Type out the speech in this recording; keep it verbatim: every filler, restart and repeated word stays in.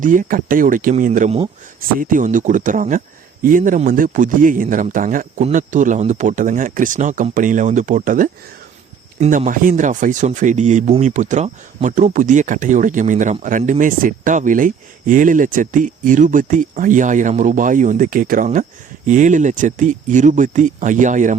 புதிய கட்டை உடைக்கும் இயந்திரமும் சேர்த்து வந்து கொடுத்துறாங்க. இயந்திரம் வந்து புதிய இயந்திரம் தாங்க. குன்னத்தூரில் வந்து போட்டதுங்க. கிருஷ்ணா கம்பெனியில் வந்து போட்டது. இந்த Mahindra five seven five D I Bhoomiputra மற்றும் புதிய கட்டை உடைக்கும் இயந்திரம் ரெண்டுமே செட்டாக விலை ஏழு லட்சத்தி இருபத்தி ஐயாயிரம் ரூபாய் வந்து கேட்குறாங்க. ஏழு லட்சத்தி இருபத்தி ஐயாயிரம்.